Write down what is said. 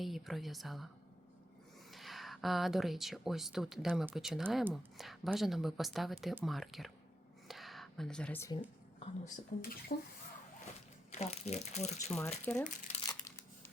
Її пров'язала. До речі, ось тут, де ми починаємо, бажано би поставити маркер. У мене зараз він. А ну, секундочку. Так, є поруч маркери.